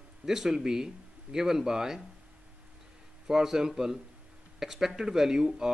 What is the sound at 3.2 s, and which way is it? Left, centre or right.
Speech, centre.